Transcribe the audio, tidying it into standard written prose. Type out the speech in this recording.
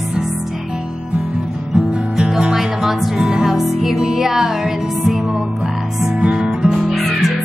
Stay. Don't mind the monsters in the house. Here we are in the same old glass.